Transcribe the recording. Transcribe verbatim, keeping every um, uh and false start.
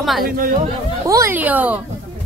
Mal. Julio.